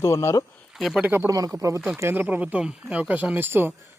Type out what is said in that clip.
ఉన్నారు. ఎప్పటికప్పుడు మనకు ప్రభుత్వం, కేంద్ర ప్రభుత్వం ఈ అవకాశాన్ని ఇస్తూ.